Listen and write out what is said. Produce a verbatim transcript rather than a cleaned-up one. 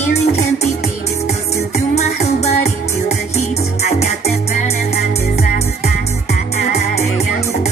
Feeling can't be beat, it's pulsing through my whole body, feel the heat. I got that burning hot desire.